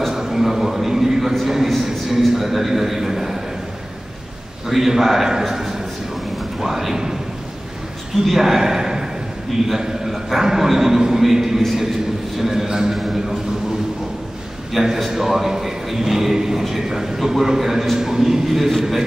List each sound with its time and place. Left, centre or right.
0.1 s a sound: centre
4.6 s a man's voice: centre
6.3 s vehicle: centre
8.3 s a man's voice: centre
12.9 s a sound: centre
14.7 s a man's voice: centre